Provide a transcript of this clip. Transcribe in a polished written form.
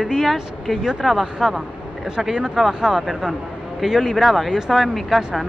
Días que yo trabajaba, o sea, que yo no trabajaba, perdón, que yo libraba, que yo estaba en mi casa.